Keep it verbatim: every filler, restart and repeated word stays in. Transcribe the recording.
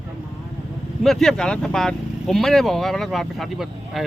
เมื่อเทียบกับรัฐบาล ผมไม่ได้บอกว่ารัฐบาลประชาธิปไตย